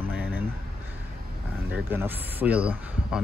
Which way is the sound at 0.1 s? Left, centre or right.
Centre.